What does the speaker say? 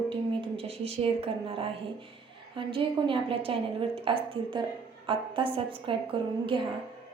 Routine मी तुमच्याशी share करणार आहे. आणि जे कोणी आपल्या चॅनलवरती असतील तर आत्ता सबस्क्राईब करून घ्या.